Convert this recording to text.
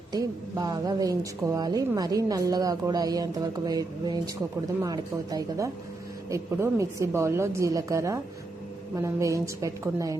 బాగా వేయించుకోవాలి. మరీ నల్లగా కూడా అయ్యేంత వరకు వేయించుకోకూడదు, మాడిపోతాయి కదా. ఇప్పుడు మిక్సీ బౌల్లో జీలకర్ర, మనం వేయించి పెట్టుకున్న.